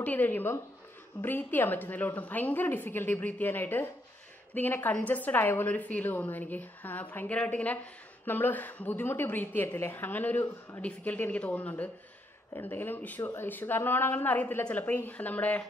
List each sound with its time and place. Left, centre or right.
0.0 s a woman's voice: left